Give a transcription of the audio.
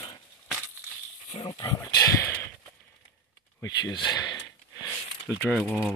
Final product, which is the drywall.